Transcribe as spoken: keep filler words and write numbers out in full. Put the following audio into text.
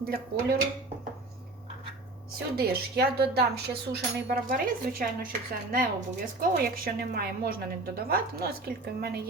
Для кольору. Сюди ж я додам ще сушений барбарис, звичайно, що це не обов'язково, якщо немає, можна не додавати, ну, оскільки в мене є.